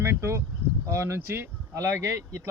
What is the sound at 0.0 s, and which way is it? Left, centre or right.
Speech, right.